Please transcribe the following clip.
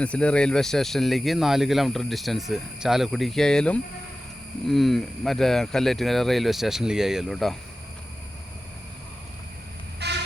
Railway സ്റ്റേഷനിലേക്ക് 4 kilometre distance. ചാലക്കുടിക്കായാലും മറ്റേ Kallettumkara railway സ്റ്റേഷനിലേക്ക് ആയാലും കേട്ടോ.